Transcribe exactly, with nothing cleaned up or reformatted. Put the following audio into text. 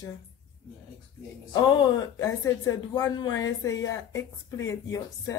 Yeah, explain yourself. Oh, I said said one more. I say yeah, explain yourself.